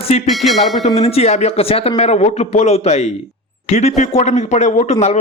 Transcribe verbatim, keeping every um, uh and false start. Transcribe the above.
సిపికి నలభై తొమ్మిది నుంచి యాభై ఒక్క శాతం మేర ఓట్లు పోలవుతాయి. టీడీపీ కూటమికి పడే ఓటు నలభై.